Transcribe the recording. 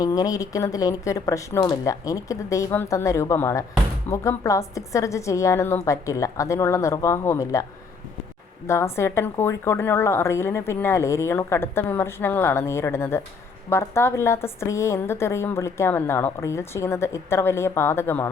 ഇങ്ങനെയിരിക്കുന്നതിൽ എനിക്കൊരു പ്രശ്നവുമില്ല. എനിക്കിത് ദൈവം തന്ന രൂപമാണ്. മുഖം പ്ലാസ്റ്റിക് സർജറി ചെയ്യാനൊന്നും പറ്റില്ല. അതിനുള്ള നിർവാഹവുമില്ല. ദാസേട്ടൻ കോഴിക്കോടിനുള്ള റീലിനു പിന്നാലെ രേണു കടുത്ത വിമർശനങ്ങളാണ് നേരിടുന്നത്. ഭർത്താവില്ലാത്ത സ്ത്രീയെ എന്ത് തെറിയും വിളിക്കാമെന്നാണോ? റീൽ ചെയ്യുന്നത് ഇത്ര വലിയ പാതകമാണോ?